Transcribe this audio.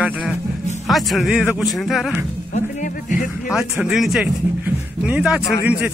आज ठंडी तो कुछ नहीं था यार, आज ठंडी नहीं चाहिए थी, नहीं तो आज ठंडी नहीं चाहिए।